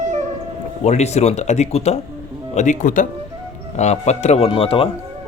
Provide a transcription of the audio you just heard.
ಹೊರಡಿಸಿರುವಂಥ ಅಧಿಕೃತ ಪತ್ರವನ್ನು ಅಥವಾ.